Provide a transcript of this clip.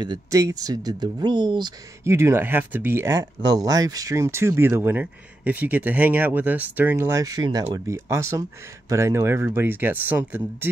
The dates, we did the rules. You do not have to be at the live stream to be the winner. If you get to hang out with us during the live stream, that would be awesome. But I know everybody's got something to